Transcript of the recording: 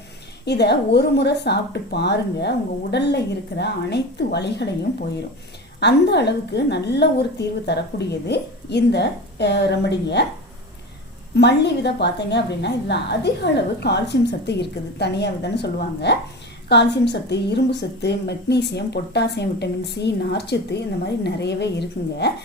இதை ஒரு முறை சாப்பிட்டு பாருங்க, உங்கள் உடலில் இருக்கிற அனைத்து வலிகளையும் போயிடும். அந்த அளவுக்கு நல்ல ஒரு தீர்வு தரக்கூடியது இந்த ரெமடிங்க. மல்லி விதை பார்த்தீங்க அப்படின்னா இதில் அதிக அளவு கால்சியம் சத்து இருக்குது. தனியாக விதைன்னு சொல்லுவாங்க. கால்சியம் சத்து, இரும்பு சத்து, magnesium, potassium, vitamin C, நார்ச்சத்து இந்த மாதிரி நிறையவே இருக்குங்க.